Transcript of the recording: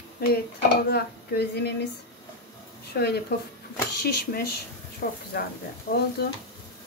Evet, tavada gözlememiz şöyle puf puf şişmiş. Çok güzel de oldu.